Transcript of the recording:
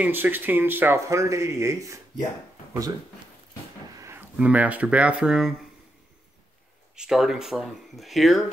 16 South 188th. Yeah. Was it? In the master bathroom. Starting from here.